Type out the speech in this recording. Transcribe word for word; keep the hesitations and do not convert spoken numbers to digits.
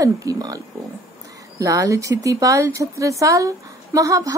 की माल को। लाल छितिपाल छत्रसाल महाभा।